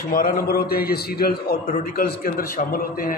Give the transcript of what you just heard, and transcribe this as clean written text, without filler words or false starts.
शुमारा number होते हैं, ये सीरियल्स और पीरियोडिकल्स के अंदर शामिल होते हैं।